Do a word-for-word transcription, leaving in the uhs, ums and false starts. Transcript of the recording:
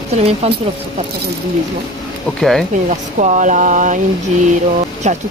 Tutta la mia infanzia l'ho fatta col bullismo. Ok. Quindi da scuola, in giro, cioè.